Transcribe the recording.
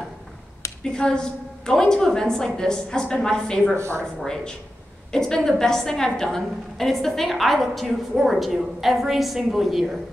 Because going to events like this has been my favorite part of 4-H. It's been the best thing I've done, and it's the thing I look forward to every single year.